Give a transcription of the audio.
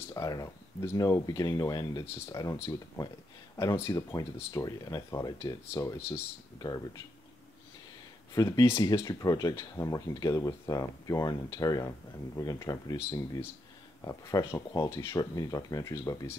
I don't know. There's no beginning, no end. It's just I don't see what the point. I don't see the point of the story, and I thought I did. So it's just garbage. For the BC History Project, I'm working together with Bjorn and Terrion, and we're going to try and producing these professional quality short mini documentaries about BC.